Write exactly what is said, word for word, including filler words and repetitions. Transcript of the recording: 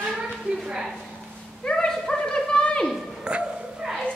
Too fresh. Your is perfectly fine. Too fresh.